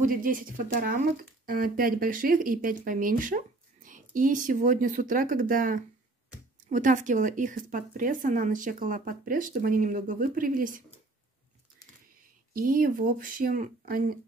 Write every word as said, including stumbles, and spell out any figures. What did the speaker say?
Будет десять фоторамок, пять больших и пять поменьше. И сегодня с утра, когда вытаскивала их из-под пресса, на ночь я клала под пресс, чтобы они немного выправились. И, в общем, они,